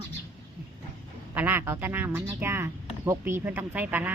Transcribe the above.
ปลาร้าก็เอาแต่น้ำมันเนาะจ้า หมกปีเพิ่นต้องใส่ปลาร้า